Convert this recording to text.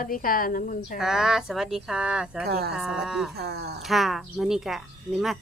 วัสดีค่ะน้ำมนต์ค่ะ ค่ะ สวัสดีค่ะ สวัสดีค่ะ สวัสดีค่ะ ค่ะมื้อนี้ก็ได้มา